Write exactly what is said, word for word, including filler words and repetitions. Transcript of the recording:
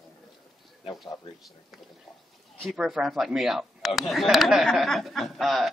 Networks Operations Center. Keep riffraff like me out. Okay. uh,